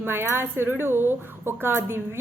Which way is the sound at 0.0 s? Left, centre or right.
Right.